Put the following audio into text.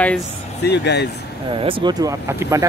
Guys, See you guys. Let's go to a kibanda.